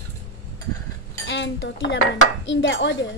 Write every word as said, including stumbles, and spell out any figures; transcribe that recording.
and tortilla bun in that order.